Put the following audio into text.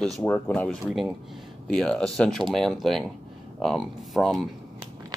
His work when I was reading the Essential Man thing from